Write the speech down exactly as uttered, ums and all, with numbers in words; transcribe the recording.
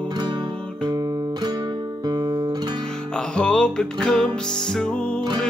I hope it comes soon.